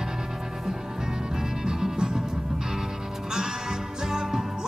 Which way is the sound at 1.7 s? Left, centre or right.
Centre.